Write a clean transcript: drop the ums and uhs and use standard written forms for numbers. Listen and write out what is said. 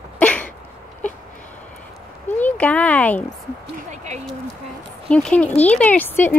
You guys. Like, are you impressed? You can either sit in